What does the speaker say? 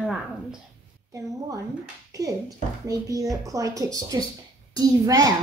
Around. Then one could maybe look like it's just derailed.